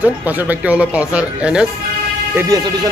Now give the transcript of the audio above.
পাশের বাইকটা হলো পালসার NS ABS addition.